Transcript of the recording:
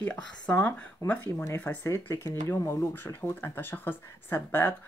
أخصام وما في منافسات، لكن اليوم مولود برج الحوت أنت شخص سباق.